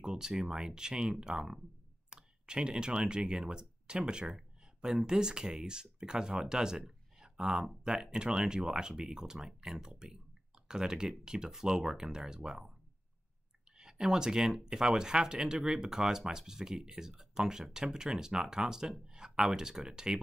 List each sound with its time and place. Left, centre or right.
0.0 s speech: centre
13.7 s speech: centre